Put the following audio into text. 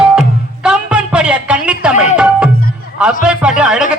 கம்பன் படிய கன்னித்தமிழ், அவ்வை பாட்டு அழகு.